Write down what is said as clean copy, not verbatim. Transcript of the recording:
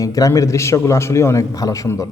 গ্রামের দৃশ্যগুলো আসলেই অনেক ভালো, সুন্দর।